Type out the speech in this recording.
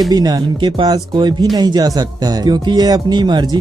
बिना इनके पास कोई भी नहीं जा सकता है, क्योंकि ये अपनी मर्जी।